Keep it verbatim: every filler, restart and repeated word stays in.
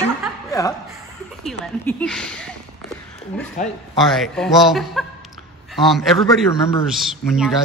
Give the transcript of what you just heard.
Yeah. He let me. It's tight. All right. Well, um, everybody remembers when you guys.